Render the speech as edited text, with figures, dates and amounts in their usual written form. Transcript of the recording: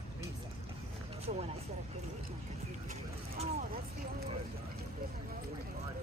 So when I said I couldn't eat, my cousin, oh, that's the only way.